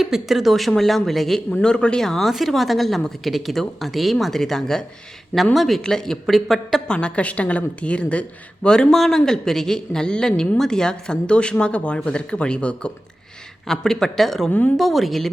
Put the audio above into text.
பித்ருதோஷமெல்லாம் விலகி முன்னோர்களுடைய ஆசீர்வாதங்கள் நமக்கு கிடைக்குதோ அதே மாதிரி தாங்க நம்ம வீட்டில் எப்படிப்பட்ட பண கஷ்டங்களும் தீர்ந்து வருமானங்கள் பெருகி நல்ல நிம்மதியாக சந்தோஷமாக வாழ்வதற்கு வழிவகுக்கும். அப்படிப்பட்ட ரொம்ப ஒரு எளிமை.